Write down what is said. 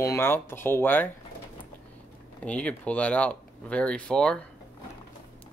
Pull them out the whole way, and you can pull that out very far.